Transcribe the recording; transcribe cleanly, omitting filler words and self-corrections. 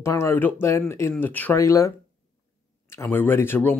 Barrowed up then in the trailer, and we're ready to run